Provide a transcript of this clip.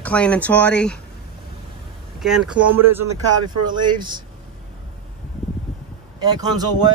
Clean and tidy. Again, kilometers on the car before it leaves. Aircon's all